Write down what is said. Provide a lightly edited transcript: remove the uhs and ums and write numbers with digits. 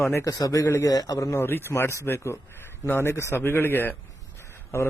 ಅನೇಕ ಸಭೆಗಳಿಗೆ ಅವರನ್ನು ರೀಚ್ ಮಾಡಿಸಬೇಕು. ಇನ್ನು ಅನೇಕ ಸಭೆಗಳಿಗೆ ಅವರನ್ನು.